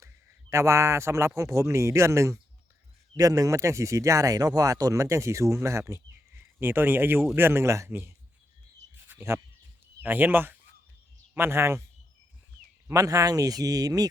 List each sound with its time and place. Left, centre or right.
0.5 s speech: right
1.3 s speech: right
3.2 s speech: right
6.3 s speech: right
10.0 s speech: right
11.3 s speech: right
12.9 s speech: right